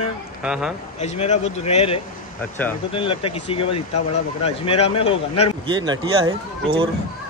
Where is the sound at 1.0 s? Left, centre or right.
Left.